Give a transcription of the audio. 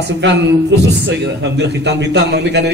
Pasukan khusus, alhamdulillah hitam-hitam ini kan.